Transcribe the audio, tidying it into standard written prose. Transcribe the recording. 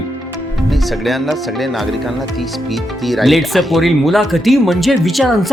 नाही, सगळ्यांना, सगळ्या नागरिकांना ती स्पीच, ती right. लेट्सअप वरील मुलाखती म्हणजे विचारांचा.